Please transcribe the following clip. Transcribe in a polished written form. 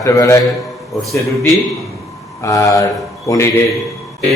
রাত্রেবেলায় ওটসের রুটি আর পনিরের।